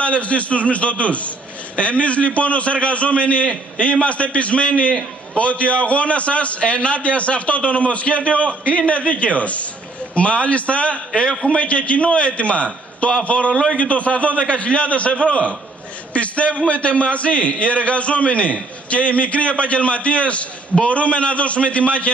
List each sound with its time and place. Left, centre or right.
0.0 s a man's voice: left